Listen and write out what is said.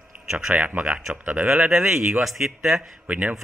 Csak saját magát csapta be vele, de végig azt hitte, hogy nem.